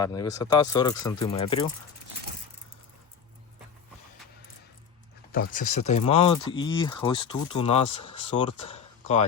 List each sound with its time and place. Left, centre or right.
0.0 s speech: centre
5.5 s speech: left